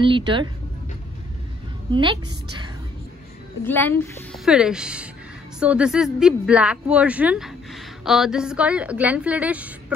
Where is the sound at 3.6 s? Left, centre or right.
Centre.